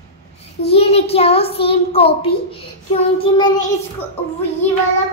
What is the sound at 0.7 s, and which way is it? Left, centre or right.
A child's voice, left.